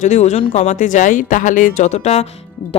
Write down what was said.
যদি ওজন কমাতে যাই তাহলে যতটা